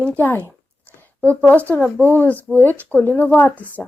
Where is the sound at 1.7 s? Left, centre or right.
Centre.